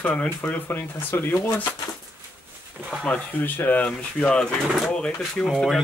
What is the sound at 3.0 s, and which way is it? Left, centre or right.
Speech, left.